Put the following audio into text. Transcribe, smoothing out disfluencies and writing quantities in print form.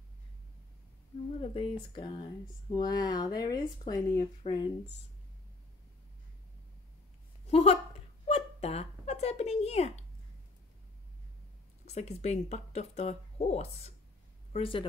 And what are these guys? Wow, there is plenty of friends. What? What the? What's happening here? Looks like he's being bucked off the horse. Or is it a